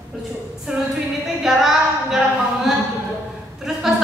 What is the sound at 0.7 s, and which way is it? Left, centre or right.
Music, centre.